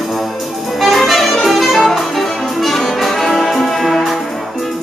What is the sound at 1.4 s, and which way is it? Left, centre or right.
Brass instrument, centre.